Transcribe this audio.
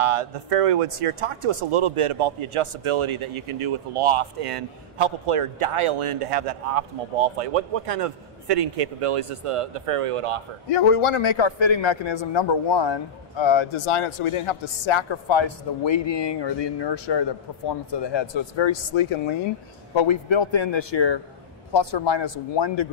The fairway woods here, talk to us a little bit about the adjustability that you can do with the loft and help a player dial in to have that optimal ball flight. What kind of fitting capabilities does the fairway wood offer? Yeah, we want to make our fitting mechanism, number one, design it so we didn't have to sacrifice the weighting or the inertia or the performance of the head. So it's very sleek and lean, but we've built in this year plus or minus 1 degree.